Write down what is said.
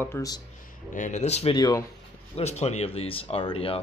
And in this video, there's plenty of these already out.